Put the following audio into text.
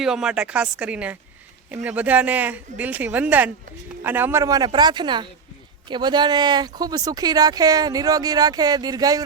માટે ખાસ કરીને એમને બધાને દિલથી વંદન અને અમરમાને પ્રાર્થના કે બધાને ખૂબ સુખી રાખે, નિરોગી રાખે, દીર્ઘાયુ.